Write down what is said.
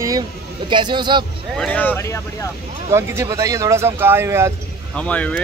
तो कैसे हो सब? बढ़िया बढ़िया बढ़िया। तो अंकित जी बताइए थोड़ा सा, हम कहाँ आए हुए आज? हम आए हुए।